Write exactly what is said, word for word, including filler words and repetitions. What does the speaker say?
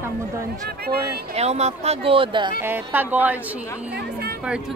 Tá mudando de cor. É uma pagoda, é pagode em português.